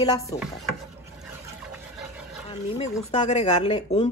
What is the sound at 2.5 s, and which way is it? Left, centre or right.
Speech, left.